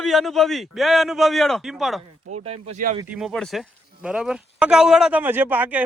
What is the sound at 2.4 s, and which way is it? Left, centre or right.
Speech, centre.